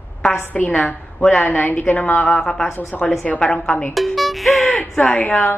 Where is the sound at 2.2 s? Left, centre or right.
Centre.